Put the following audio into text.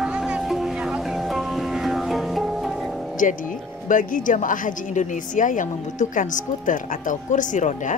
Jadi, bagi jamaah haji Indonesia yang membutuhkan skuter atau kursi roda,